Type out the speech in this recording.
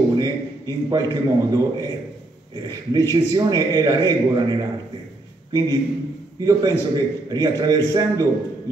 In qualche modo l'eccezione è la regola nell'arte. Quindi io penso che riattraversando